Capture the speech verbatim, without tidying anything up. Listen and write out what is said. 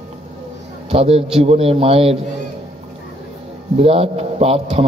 তাদের জীবনে মায়ের বিরাট প্রার্থনা।